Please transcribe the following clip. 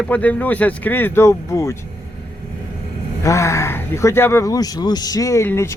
Подивлюся, скрізь довбуть. Ах, і хоча б лущильнички.